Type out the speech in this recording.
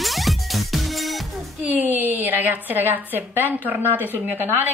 Tutti ragazzi e ragazze, bentornate sul mio canale.